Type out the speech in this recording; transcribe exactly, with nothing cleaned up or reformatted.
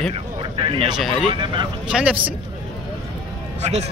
النعجه هذه شحال عندها في السن؟